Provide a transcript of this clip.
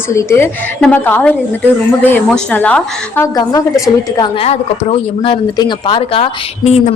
சொல்லிட்டு நம்ம காவேரி இருந்துட்டு ரொம்பவே எமோஷ்னலாக கங்கா கிட்ட சொல்லிட்டு இருக்காங்க. அதுக்கப்புறம் யமுனா இருந்துட்டு, இங்கே பாருக்கா, நீ இந்த